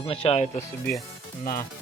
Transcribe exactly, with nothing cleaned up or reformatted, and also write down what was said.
Позначаєте собі на.